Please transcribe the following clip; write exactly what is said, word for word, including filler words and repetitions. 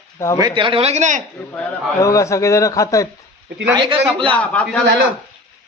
मग त्याला ठेवला की नाही? हे बघा, सगळेजण खातायत. तिला घे, तिला घे. तिचं झालं.